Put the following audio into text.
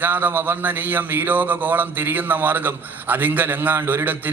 അവർണ്ണനീയം ഈ ലോകഗോളം തിരിയുന്ന മാർഗം അതിങ്കലെങ്ങാണ്ട് ഒരിടത്തിൽ.